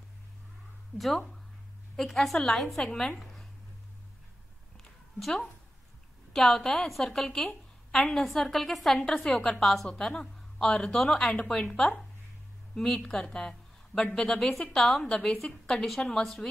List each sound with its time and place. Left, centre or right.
0.9 s a woman's voice: centre
5.2 s a woman's voice: centre
15.0 s a woman's voice: centre